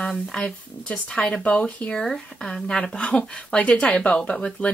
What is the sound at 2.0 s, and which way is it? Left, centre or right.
Speech, centre.